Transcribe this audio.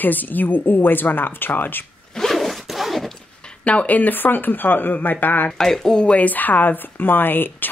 Because you will always run out of charge. Now in the front compartment of my bag, I always have my